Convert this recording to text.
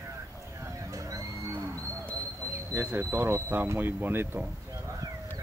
Ese toro está muy bonito.